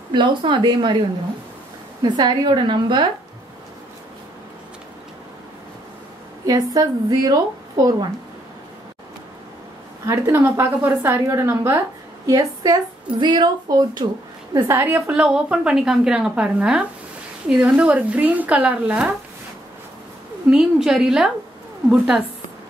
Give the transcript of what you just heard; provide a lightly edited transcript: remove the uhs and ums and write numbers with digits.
ப்ளவுஸும் அதே மாதிரி வந்துடும். இந்த சாரியோட நம்பர் SS041. அடுத்து நம்ம பார்க்க போகிற சாரியோட நம்பர் SS042. இந்த சாரியை ஃபுல்லாக ஓப்பன் பண்ணி காமிக்கிறாங்க பாருங்க. இது வந்து ஒரு க்ரீன் கலரில் நீம் ஜரியில் புட்டாஸ்.